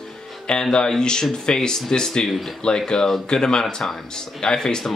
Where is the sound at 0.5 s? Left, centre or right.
Centre.